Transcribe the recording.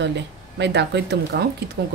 मागीर दाखयता तुमकां हांव कितको.